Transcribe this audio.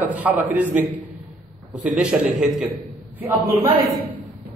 تتحرك rhythmic oscillation لل head كده، في abnormality.